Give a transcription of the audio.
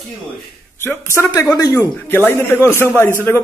Você não pegou nenhum, porque lá ainda pegou o lambari. Você pegou